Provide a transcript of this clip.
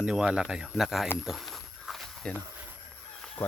Maniwala kayo, nakain to. Yan o.